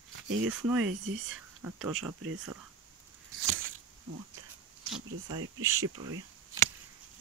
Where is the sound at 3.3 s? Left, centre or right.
Right.